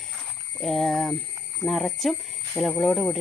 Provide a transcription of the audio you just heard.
നിറച്ചും ഇലകളോട് കൂടി.